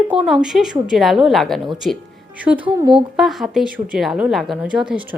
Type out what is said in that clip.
কোন অংশে সূর্যের আলো লাগানো উচিত? শুধু মুখ বা হাতে সূর্যের আলো লাগানো যথেষ্ট।